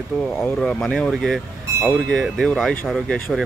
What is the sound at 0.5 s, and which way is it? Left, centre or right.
Speech, centre.